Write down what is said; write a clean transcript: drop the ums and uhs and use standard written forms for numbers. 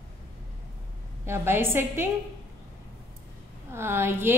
Yeah, bisecting A.